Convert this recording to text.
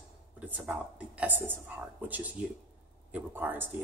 but it's about the essence of heart, which is you. It requires the